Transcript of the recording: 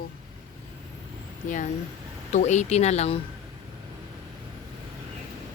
Yan. 280 na lang.